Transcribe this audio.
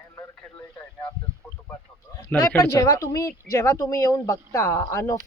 नरखेडला एक आहे, मी आपल्याला फोटो पाठवतो. नाही, पण जेव्हा तुम्ही येऊन बघता.